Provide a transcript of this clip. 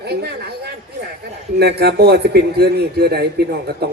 ให้มาหลายงานปีหน้าก็ได้ นะครับ บ่ว่าจะเป็นเทื่อนี้เทื่อใดพี่น้องก็ต้อง